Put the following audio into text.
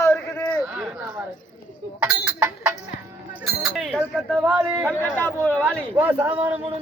இருக்குது. கல்கத்தா வாலி. கல்கத்தா வாலி. ஓ சாமான மூணு.